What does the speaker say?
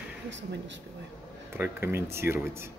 Я сама не успеваю. Прокомментировать.